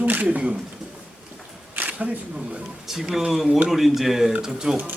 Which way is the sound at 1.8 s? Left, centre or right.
Right.